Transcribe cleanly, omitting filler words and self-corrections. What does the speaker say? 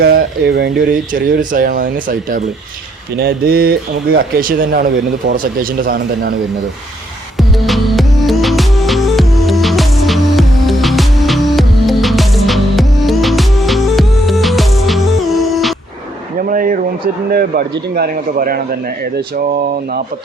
വേണ്ടി ഒരു ചെറിയൊരു സൈഡാണ് അതിന് സൈഡ് ടേബിൾ. പിന്നെ ഇത് നമുക്ക് അക്കേഷ്യ തന്നെയാണ് വരുന്നത്, ഫോറസ്റ്റ് അക്കേഷ്യന്റെ സാധനം തന്നെയാണ് വരുന്നത്. നമ്മളെ ഈ റൂം സെറ്റിന്റെ ബഡ്ജറ്റും കാര്യങ്ങളൊക്കെ പറയുകയാണെങ്കിൽ തന്നെ ഏകദേശം.